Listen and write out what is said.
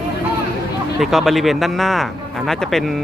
นี่ก็บริเวณด้านหน้าน่าจะเป็น